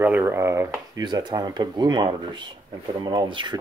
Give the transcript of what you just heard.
Rather use that time and put glue monitors and put them on all the